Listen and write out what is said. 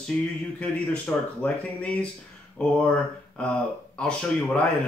To you, you could either start collecting these, or I'll show you what I ended